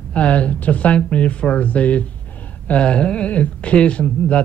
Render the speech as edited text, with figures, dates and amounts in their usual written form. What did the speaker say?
To thank me for the occasion that.